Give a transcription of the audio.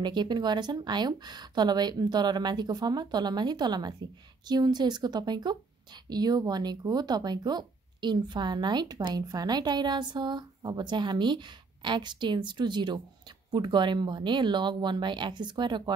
हामीले केही पनि गरेका छैनौँ, आयौँ तल बाई तल र माथिको फर्ममा, तल माथि तल माथि। के हुन्छ यसको तपाईँको? यो भनेको तपाईँको infinite by infinite आइरहेछ। अब चाहिँ हामी x tends to 0 put गऱ्यौँ भने log 1 by x square raw.